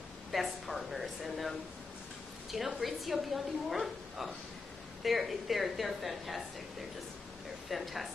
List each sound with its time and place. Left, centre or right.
0.3 s a sound: centre
2.5 s a woman's voice: centre
7.7 s a woman's voice: centre